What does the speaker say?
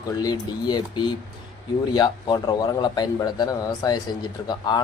கொல்லி, DAP, urea போன்ற உரங்களை பயன்படுத்த விவசாயம் செஞ்சிட்ருக்கோம்.